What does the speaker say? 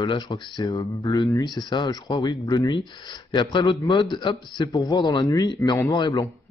Là, je crois que c'est bleu nuit, c'est ça, je crois, oui, bleu nuit. Et après, l'autre mode, hop, c'est pour voir dans la nuit, mais en noir et blanc.